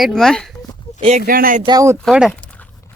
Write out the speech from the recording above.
સાઈડમાં એક જણાએ જવું જ પડે.